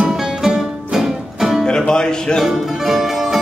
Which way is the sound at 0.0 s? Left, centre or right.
Centre.